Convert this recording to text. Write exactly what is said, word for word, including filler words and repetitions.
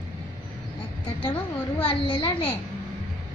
ඇත්තටම හොරු අල්ලලා නෑ.